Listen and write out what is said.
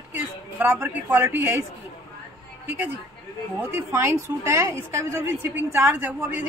के बराबर की क्वालिटी है इसकी, ठीक है जी। बहुत ही फाइन सूट है। इसका भी जो भी शिपिंग चार्ज है वो अभी।